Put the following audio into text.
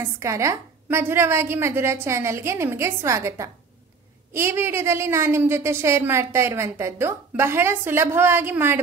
ನಮಸ್ಕಾರ, ಮಧುರವಾಗಿ ಮಧುರ ಚಾನೆಲ್ಗೆ ನಿಮಗೆ ಸ್ವಾಗತ. ಈ ವಿಡಿಯೋದಲ್ಲಿ ನಾನು ನಿಮ್ಮ ಜೊತೆ ಶೇರ್ ಮಾಡ್ತಾ ಇರುವಂಥದ್ದು ಬಹಳ ಸುಲಭವಾಗಿ.